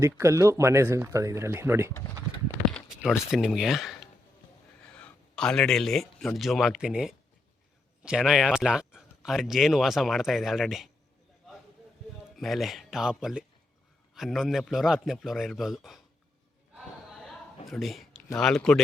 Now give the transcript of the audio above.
ದಿಕ್ಕಲ್ಲೂ ಮನೆ ಸಿಗ್ತದೆ ಇದರಲ್ಲಿ. ನೋಡಿ, ನೋಡಿಸ್ತೀನಿ ನಿಮಗೆ. ಆಲ್ರೆಡಿ ಇಲ್ಲಿ ನೋಡಿ, ಜೂಮ್ ಹಾಕ್ತೀನಿ. ಜನ ಯಾರಿಲ್ಲ, ಆದರೆ ಜೇನು ವಾಸ ಮಾಡ್ತಾ ಇದೆ ಆಲ್ರೆಡಿ. ಮೇಲೆ ಟಾಪಲ್ಲಿ 11ನೇ ಫ್ಲೋರ, 10ನೇ ಫ್ಲೋರ ಇರ್ಬೋದು. ನೋಡಿ, ನಾಲ್ಕು.